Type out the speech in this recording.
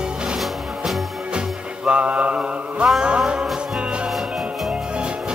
Warum weinst du?